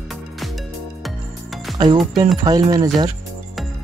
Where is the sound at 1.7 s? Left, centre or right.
Centre.